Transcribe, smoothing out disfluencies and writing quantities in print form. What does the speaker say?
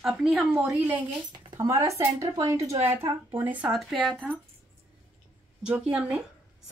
अपनी हम मोरी लेंगे। हमारा सेंटर पॉइंट जो आया था 6.75 पे आया था, जो कि हमने।